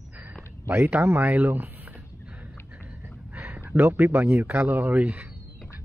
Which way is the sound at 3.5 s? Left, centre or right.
Right.